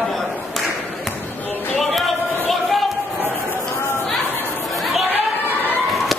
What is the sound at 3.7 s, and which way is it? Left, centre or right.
Chatter, left.